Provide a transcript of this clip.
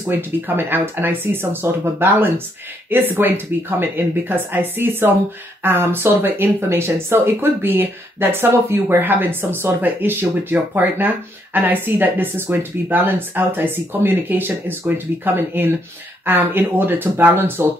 Going to be coming out, and I see some sort of a balance is going to be coming in because I see some sort of information. So it could be that some of you were having some sort of an issue with your partner, and I see that this is going to be balanced out. I see communication is going to be coming in in order to balance out.